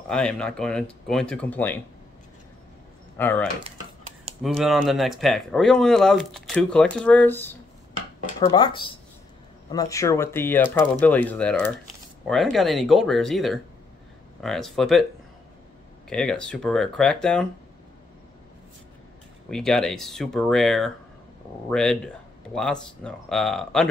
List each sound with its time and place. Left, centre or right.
0.1 s speech: centre
3.2 s speech: centre
3.6 s a sound: right
4.4 s speech: centre
16.1 s speech: centre
19.5 s speech: centre